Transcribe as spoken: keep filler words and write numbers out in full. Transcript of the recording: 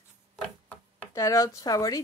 Tarots favoritos.